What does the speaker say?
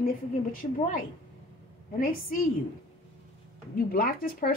Significant, but you're bright. And they see you. You block this person.